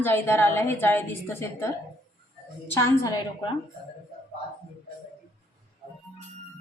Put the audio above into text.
जाळीदार आला आहे, जाळी दिसत असेल तर. छान झाला आहे ढोकळा.